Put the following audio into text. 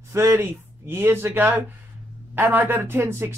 30 years ago, and I got a 10/16.